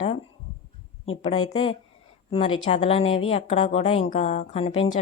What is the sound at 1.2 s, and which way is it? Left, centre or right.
A woman's voice, left.